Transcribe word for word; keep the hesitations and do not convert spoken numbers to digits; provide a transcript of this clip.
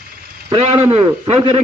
ప్రయాణము సౌకర్యం.